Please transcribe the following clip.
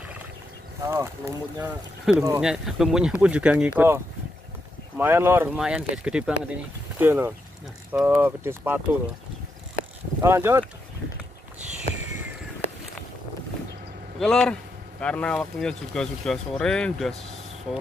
Oh, lumutnya. Lumutnya pun juga ngikut. Oh, lumayan lor. Lumayan guys, gede banget ini. Gede lor. Nah. Oh, gede sepatu lor. Nah, lanjut. Oke lor, karena waktunya juga sudah sore,